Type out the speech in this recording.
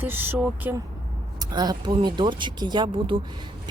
Артишоки, помідорчики я буду.